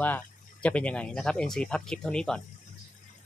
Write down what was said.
ว่าจะเป็นยังไงนะครับ NC พักคลิปเท่านี้ก่อน